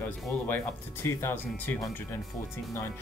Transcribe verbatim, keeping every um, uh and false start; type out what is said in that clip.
Goes all the way up to two thousand two hundred forty-nine.